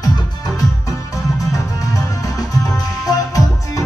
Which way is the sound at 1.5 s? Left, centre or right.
Left.